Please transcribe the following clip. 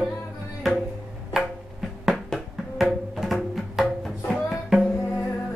Gravity. It's working.